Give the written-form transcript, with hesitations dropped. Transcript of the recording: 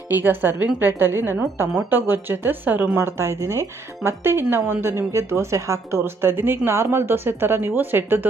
ಈಗ ಸರ್ವಿಂಗ್ ಪ್ಲೇಟಲ್ಲಿ ನಾನು ಟೊಮೊಟೊ ಗೊಜ್ಜು ಜೊತೆ ಸರ್ವ್ ಮಾಡ್ತಾಯಿದ್ದೀನಿ. ಮತ್ತು ಇನ್ನೂ ಒಂದು ನಿಮಗೆ ದೋಸೆ ಹಾಕಿ ತೋರಿಸ್ತಾ ಇದ್ದೀನಿ. ಈಗ ನಾರ್ಮಲ್ ದೋಸೆ ಥರ ನೀವು ಸೆಟ್ಟು.